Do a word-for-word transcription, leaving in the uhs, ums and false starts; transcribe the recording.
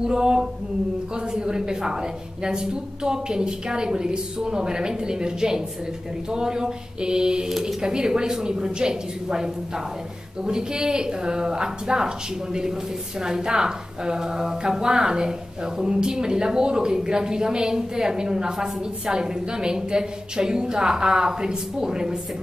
Mh, cosa si dovrebbe fare? Innanzitutto pianificare quelle che sono veramente le emergenze del territorio e, e capire quali sono i progetti sui quali puntare. Dopodiché eh, attivarci con delle professionalità eh, capuane, eh, con un team di lavoro che gratuitamente, almeno in una fase iniziale gratuitamente, ci aiuta a predisporre queste